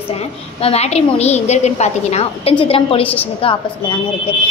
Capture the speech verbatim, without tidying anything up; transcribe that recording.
பேசுகிறேன். இப்போ மேட்ரிமோனி எங்கே இருக்குதுன்னு பார்த்தீங்கன்னா ஒட்டன்சத்திரம் போலீஸ் ஸ்டேஷனுக்கு ஆப்போசிட்டில் தாங்க இருக்குது.